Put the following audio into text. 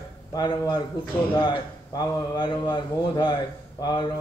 વારંવાર ગુસ્સો થાય, વારંવાર મોહ થાય, વારંવાર.